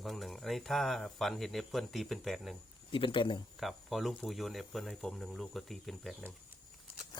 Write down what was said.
ครั้งหนึ่งอันนี้ถ้าฝันเห็นแอปเปิลตีเป็น81 ตีเป็น81 ครับพอหลวงปู่โยนแอปเปิลให้ผมหนึ่งลูกก็ตีเป็น81